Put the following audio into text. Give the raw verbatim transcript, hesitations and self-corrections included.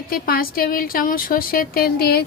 এতে পাঁচ টেবিল চামচ সর্ষের তেল দিয়ে।